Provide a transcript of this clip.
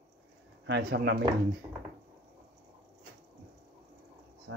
250.000.